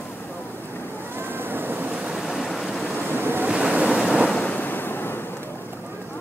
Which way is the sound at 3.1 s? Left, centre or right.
Right.